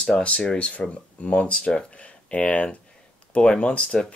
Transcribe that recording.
Star Series from Monster. And boy, Monster